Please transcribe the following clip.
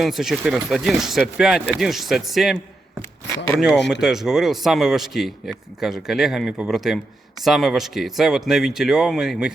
14, 1,65, 1,67. Про нього ми теж говорили. Саме важкий, як каже колега мій побратим, саме важкий. Це от не вентильований, ми їх